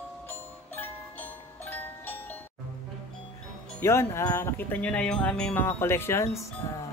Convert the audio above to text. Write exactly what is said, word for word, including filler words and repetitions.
Yon, uh, nakita nyo na yung aming mga collections. Uh,